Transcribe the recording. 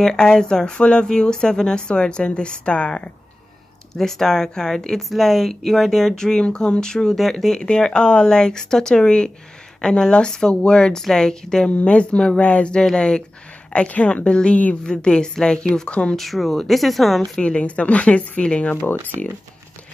Their eyes are full of you. Seven of Swords and the Star. The Star card. It's like you are their dream come true. They're all like stuttery and a loss for words. Like they're mesmerized. They're like, I can't believe this. Like you've come true. This is how I'm feeling. Someone is feeling about you.